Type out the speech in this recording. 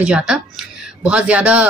जाता, बहुत ज़्यादा।